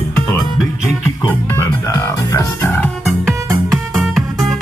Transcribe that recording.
O DJ que comanda a festa.